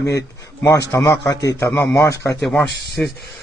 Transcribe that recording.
Мааш тамак кати, тамак мааш кати, маашсыз.